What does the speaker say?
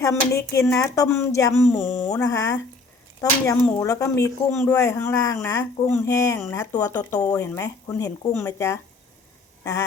ทำอันนี้กินนะ ต้มยำหมูนะคะ ต้มยำหมูแล้วก็มีกุ้งด้วยข้างล่างนะ กุ้งแห้งนะ ตัวโตๆเห็นไหมคุณเห็นกุ้งไหมจ๊ะ นะคะ